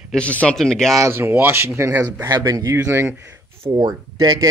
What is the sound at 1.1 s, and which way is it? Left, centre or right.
Speech, right.